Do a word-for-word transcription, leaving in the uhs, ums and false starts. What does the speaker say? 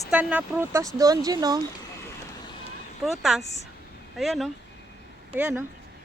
Stand na prutas doon, Jin, oh. Prutas. Ayan, oh. Ayan, oh.